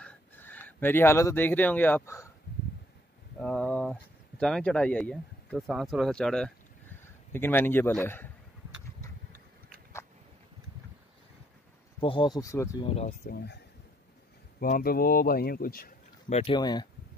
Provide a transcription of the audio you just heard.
मेरी हालत तो देख रहे होंगे आप, अचानक चढ़ाई आई है तो सांस थोड़ा सा चढ़ा है, लेकिन मैनेजेबल है। बहुत खूबसूरत व्यू है रास्ते में। वहाँ पे वो भाई हैं कुछ बैठे हुए हैं।